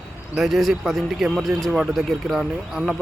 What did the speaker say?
దయచేసి 10ంటికి emergency ward దగ్గరికి రండి. అన్న.